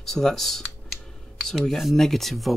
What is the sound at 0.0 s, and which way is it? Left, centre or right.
Speech, centre.